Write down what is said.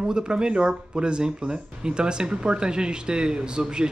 Muda para melhor, por exemplo, né? Então é sempre importante a gente ter os objetivos.